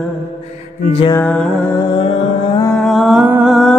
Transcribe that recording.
যা।